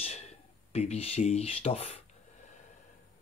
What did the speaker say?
BBC stuff.